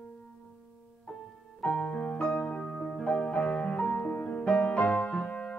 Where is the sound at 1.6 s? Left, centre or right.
Centre.